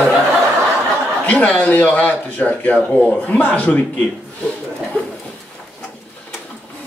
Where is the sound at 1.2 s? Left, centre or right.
Left.